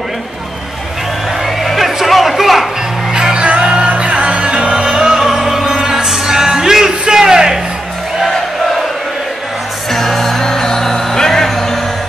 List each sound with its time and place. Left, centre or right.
1.6 s music: centre
2.0 s a sound: centre
3.3 s music: right
9.9 s music: centre